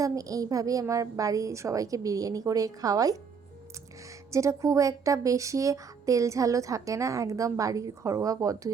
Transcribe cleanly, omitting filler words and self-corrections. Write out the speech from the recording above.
আমি এইভাবেই আমার বাড়ির সবাইকে বিরিয়ানি করে খাওয়াই, যেটা খুব একটা বেশি তেল ঝালও থাকে না, একদম বাড়ির ঘরোয়া পদ্ধতি।